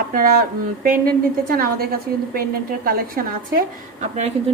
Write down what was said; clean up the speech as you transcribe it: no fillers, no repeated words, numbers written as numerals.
আপনারা পেন্ডেন্ট নিতে চান, আমাদের কাছে কিন্তু পেন্ডেন্টের কালেকশন আছে, আপনারা কিন্তু।